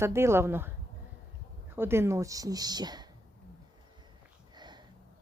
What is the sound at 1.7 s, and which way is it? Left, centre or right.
Speech, centre.